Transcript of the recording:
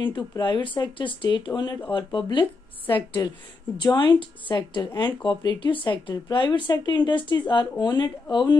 Into private sector, state owned or public sector, joint sector and cooperative sector. Private sector industries are owned.